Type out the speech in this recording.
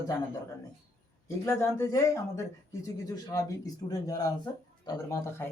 জানার দরকার নেই। এগুলা জানতে চাই আমাদের কিছু কিছু স্বাভাবিক স্টুডেন্ট যারা আছে তাদের মাথা খায়।